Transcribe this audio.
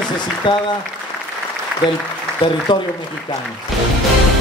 Necesitada del territorio mexicano.